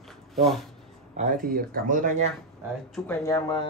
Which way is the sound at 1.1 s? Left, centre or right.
Right.